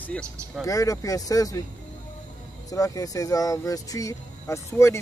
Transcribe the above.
Gird up yourselves with, so like it says, verse 3, a sword is